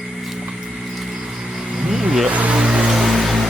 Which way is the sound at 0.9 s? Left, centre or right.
Centre.